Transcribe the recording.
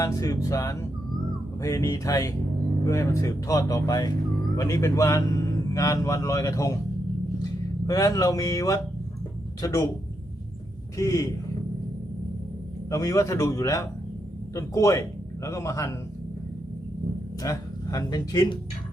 การสืบสาน ประเพณีไทยเพื่อให้มันสืบทอดต่อไป วันนี้เป็นวันงานวันลอยกระทง เพราะฉะนั้นเรามีวัสดุ ที่ เรามีวัสดุอยู่แล้ว ต้นกล้วยแล้วก็มาหั่น นะหั่นเป็นชิ้น